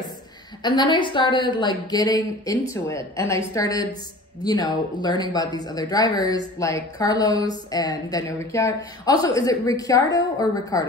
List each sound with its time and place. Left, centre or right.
0.6 s speech: centre